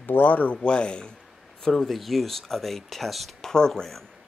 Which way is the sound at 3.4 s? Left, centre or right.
Centre.